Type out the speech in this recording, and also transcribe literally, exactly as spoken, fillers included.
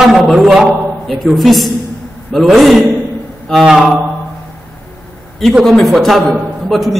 Wa barua ya kiofisi. Barua hii uh, iko kama ifuatavyo, naomba tu.